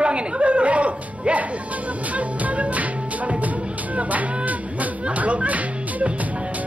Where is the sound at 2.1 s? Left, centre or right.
Right.